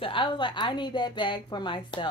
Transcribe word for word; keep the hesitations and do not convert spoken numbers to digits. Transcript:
So I was like, I need that bag for myself.